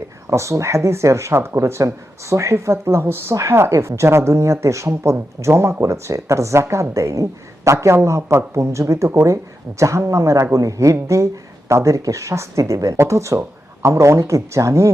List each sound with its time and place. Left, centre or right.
0.3 s speech: right